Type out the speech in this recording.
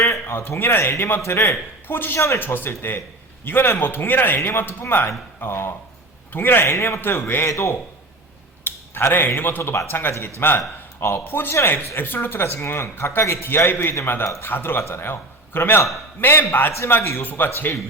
동일한 element를 포지션을 줬을 때 이거는 뭐 동일한 element뿐만 아니 동일한 element 외에도 다른 element도 마찬가지겠지만 position absolute가 지금은 각각의 div들마다 다 들어갔잖아요. 그러면 맨 마지막에 요소가 제일